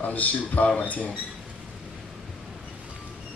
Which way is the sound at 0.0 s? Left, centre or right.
Left.